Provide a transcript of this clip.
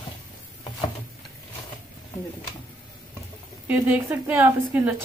ये देख सकते हैं आप इसके।